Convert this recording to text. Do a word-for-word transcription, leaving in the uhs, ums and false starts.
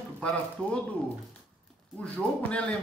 Para todo o jogo, né?